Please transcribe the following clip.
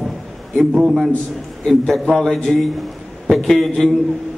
Improvements in technology, packaging,